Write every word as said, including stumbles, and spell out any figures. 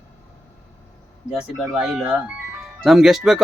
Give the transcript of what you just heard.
ಜಾಸ್ತಿ ಬೇಡವಾ ಆಯಿಲು? ನಮ್ಗೆ ಎಷ್ಟು ಬೇಕೋ.